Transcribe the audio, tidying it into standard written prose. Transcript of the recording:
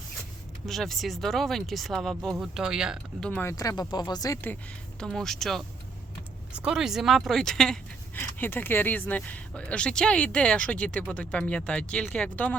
Вже всі здоровенькі, слава Богу, то я думаю, треба повозити, тому що скоро й зима пройде і таке різне. Життя йде, а що діти будуть пам'ятати? Тільки як вдома.